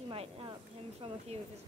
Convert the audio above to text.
You might know him from a few of his